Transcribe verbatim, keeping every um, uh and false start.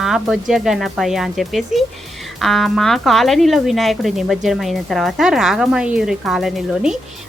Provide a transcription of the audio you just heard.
బొజ్జ గణపయ్య అని చెప్పేసి మా కాలనీలో వినాయకుడి నిమజ్జనం అయిన తర్వాత రాగమయూరి కాలనీలోని.